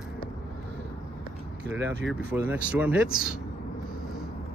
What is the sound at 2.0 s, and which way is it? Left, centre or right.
Speech, centre.